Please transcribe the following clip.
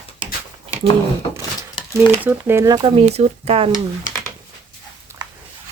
นี่ มีชุดเน้นแล้วก็มีชุดกัน